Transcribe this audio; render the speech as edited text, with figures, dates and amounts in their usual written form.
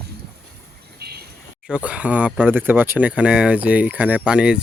দর্শক, আপনারা দেখতে পাচ্ছেন এখানে যে এখানে পানির।